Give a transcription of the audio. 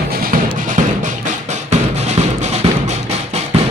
(no speech)